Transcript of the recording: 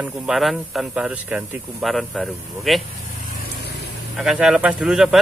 Kumparan tanpa harus ganti kumparan baru. Oke, akan saya lepas dulu sobat.